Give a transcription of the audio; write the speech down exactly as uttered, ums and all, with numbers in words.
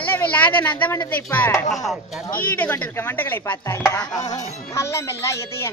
அளவில்லாத நந்தவனத்தை பார், ஈடு கொண்டிருக்க மண்டகளை பார்த்தாயா? கள்ளமெல்லாம் இதயம்.